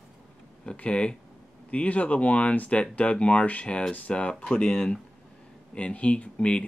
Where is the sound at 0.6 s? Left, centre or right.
Left.